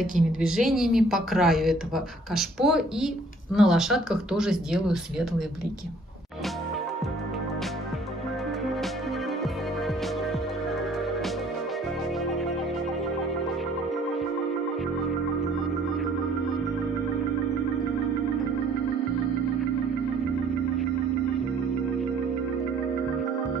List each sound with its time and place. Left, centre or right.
0.4 s speech: centre